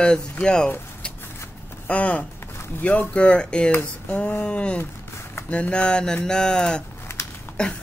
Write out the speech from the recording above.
Yo, your girl is, na na na na.